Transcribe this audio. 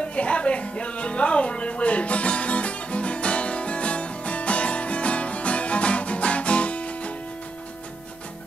Be happy is a lonely wish.